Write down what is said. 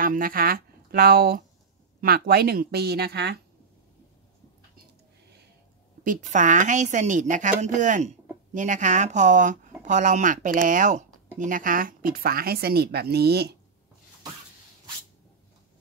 นะคะ เรา หมักไว้1 ปีนะคะ ปิดฝาให้สนิทนะคะเพื่อนๆนี่นะคะพอเราหมักไปแล้วนี่นะคะ ปิดฝาให้สนิทแบบนี้